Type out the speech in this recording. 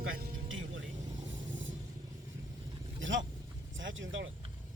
Koj hais lus tsw rig luaj li. Niam hlob, xav tsis ntau lawm.